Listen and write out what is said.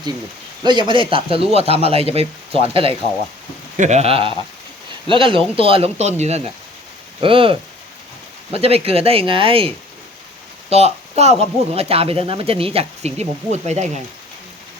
ริงๆแล้วยังไม่ได้ตรัสรู้ว่าทำอะไรจะไปสอนอะไรเขาอะ แล้วก็หลงตัวหลงตนอยู่นั่นน่ะ เออ มันจะไปเกิดได้ยังไง ต่อก้าวคำพูดของอาจารย์ไปทางนั้น มันจะหนีจากสิ่งที่ผมพูดไปได้ไง